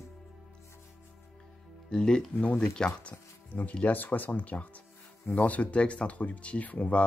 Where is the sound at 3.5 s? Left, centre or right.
Left.